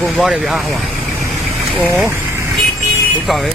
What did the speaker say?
ကုန်သွားတယ်ဗျာဟိုမှာ။ဩဒုက္ခပဲ။